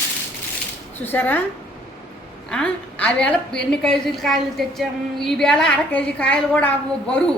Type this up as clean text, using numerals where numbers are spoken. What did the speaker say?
చూసారా? ఆ వేళ ఎన్ని కేజీల కాయలు తెచ్చాము? ఈ వేళ అర కేజీ కాయలు కూడా అవ్వవు బరువు.